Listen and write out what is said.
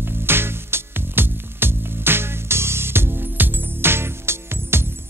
(no speech)